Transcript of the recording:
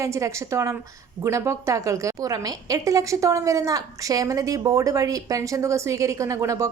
ലക്ഷത്തോളം ഗുണഭോക്താക്കൾക്ക് പുറമെ 8 ലക്ഷത്തോളം വരുന്ന ക്ഷേമനിധി ബോർഡ് വഴി പെൻഷൻ തുക സ്വീകരിക്കുന്ന.